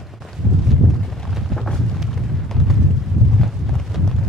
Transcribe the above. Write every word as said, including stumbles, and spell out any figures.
(no speech)